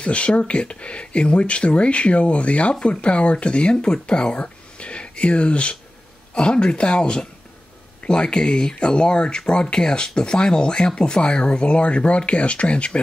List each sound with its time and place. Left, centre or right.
0.0 s speech: left